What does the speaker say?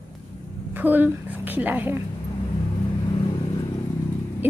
फूल खिला है।